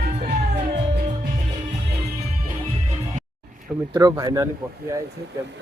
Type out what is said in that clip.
તો મિત્રો, ફાઇનલી પહોંચી જાય છે. કેમ?